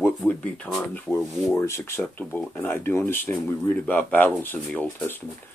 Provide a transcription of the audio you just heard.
would be times where war is acceptable, and I do understand we read about battles in the Old Testament.